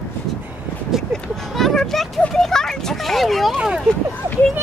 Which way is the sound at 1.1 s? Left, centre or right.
Centre.